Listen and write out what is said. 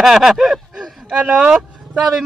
Ano? Sabi.